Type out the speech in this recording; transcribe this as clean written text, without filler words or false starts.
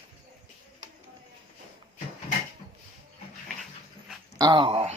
Oh.